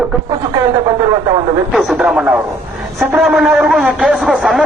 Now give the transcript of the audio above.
ಕಪ್ಪು ಚುಕ್ಕೆಯಿಂದ ಬಂದಿರುವಂತಹ ಒಂದು ವ್ಯಕ್ತಿ ಸಿದ್ದರಾಮಣ್ಣ ಅವರು. ಸಿದ್ದರಾಮಣ್ಣ ಅವರಿಗೂ ಈ ಕೇಸ್ಗೂ ಸಂಬಂಧ.